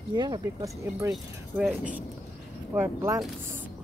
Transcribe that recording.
Yeah, because everywhere is for plants.